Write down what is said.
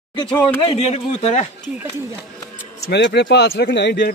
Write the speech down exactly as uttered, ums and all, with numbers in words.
के छोड़ना, इंडियन कबूतर है। ठीक है, ठीक है। मैंने अपने पास रखना है इंडियन।